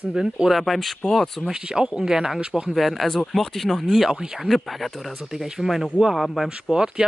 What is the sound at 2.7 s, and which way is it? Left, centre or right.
Speech, centre.